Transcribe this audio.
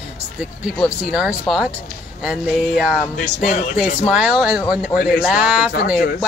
The people have seen our spot, and they smile or they laugh and they.